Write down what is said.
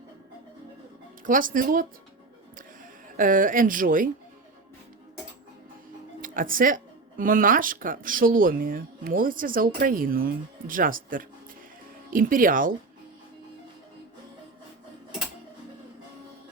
Класний лот. Enjoy. А це монашка в шоломі. Молиться за Україну. Джастер. Імперіал.